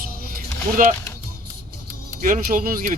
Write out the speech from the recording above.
Burada görmüş olduğunuz gibi.